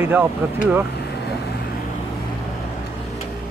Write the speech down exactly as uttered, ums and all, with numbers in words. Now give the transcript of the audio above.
De apparatuur.